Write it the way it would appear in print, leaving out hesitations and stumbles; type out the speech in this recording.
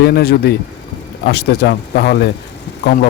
ট্রেনে যদি আসতে চান তাহলে কমলা।